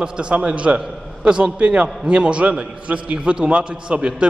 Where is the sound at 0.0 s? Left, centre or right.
Centre.